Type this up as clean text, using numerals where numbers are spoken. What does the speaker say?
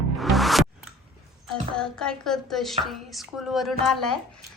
आता काय करतोय श्री? स्कूलवरून आलाय.